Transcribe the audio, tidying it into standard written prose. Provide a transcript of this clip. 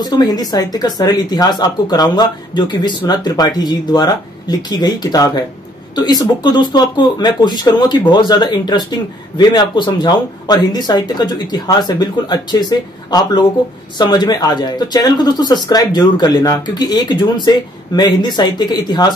दोस्तों मैं हिंदी साहित्य का सरल इतिहास आपको कराऊंगा, जो कि विश्वनाथ त्रिपाठी जी द्वारा लिखी गई किताब है। तो इस बुक को दोस्तों आपको मैं कोशिश करूंगा कि बहुत ज्यादा इंटरेस्टिंग वे में आपको समझाऊं और हिंदी साहित्य का जो इतिहास है बिल्कुल अच्छे से आप लोगों को समझ में आ जाए। तो चैनल को दोस्तों सब्सक्राइब जरूर कर लेना, क्योंकि 1 जून से मैं हिंदी साहित्य के इतिहास।